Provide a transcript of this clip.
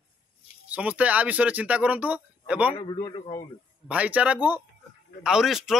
ସମସ୍ତେ ଆ ବିଷୟରେ ଚିନ୍ତା କରନ୍ତୁ ଏବଂ ଭାଇଚାରାକୁ ଆହୁରି ଷ୍ଟ୍ରଙ୍ଗ।